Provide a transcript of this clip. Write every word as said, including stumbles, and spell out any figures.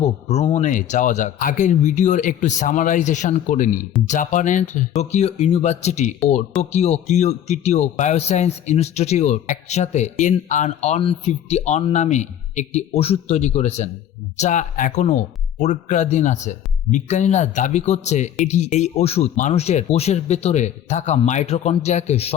ভ্রমণে যাওয়া যাক। আগের ভিডিওর একটু সামারাইজেশন করে নিই। জাপানের টোকিও ইউনিভার্সিটি ও টোকিও কিটিও বায়োসায়েন্স ইনস্টিটিউট একসাথে N R one fifty one নামে একটি ওষুধ তৈরি করেছেন, যা এখনও পরীক্ষাধীন আছে। বিজ্ঞানীরা দাবি করছে, এটি এই ওষুধ মানুষের কোষের ভেতরে থাকা মাইটোকন্ড্রিয়াকে।